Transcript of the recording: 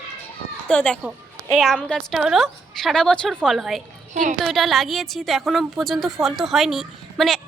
তো দেখো, এই আম গাছটা হলো সারা বছর ফল হয়, কিন্তু এটা লাগিয়েছি তো এখনো পর্যন্ত ফল তো হয়নি, মানে।